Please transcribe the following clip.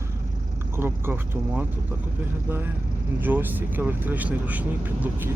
Коробка автомату так от виглядає. Джойстик, електричний ручник, підлокітник.